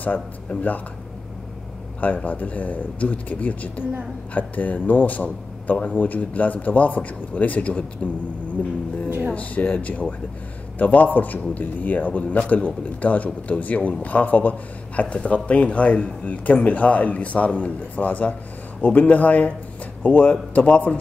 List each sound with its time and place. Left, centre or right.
0.0 s speech: left
2.0 s speech: left